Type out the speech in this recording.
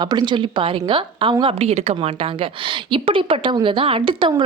அப்படின்னு சொல்லி பாருங்க, அவங்க அப்படி இருக்க மாட்டாங்க. இப்படிப்பட்டவங்க தான் அடுத்தவங்களை.